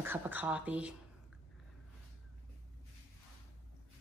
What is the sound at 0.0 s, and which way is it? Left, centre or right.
Speech, centre.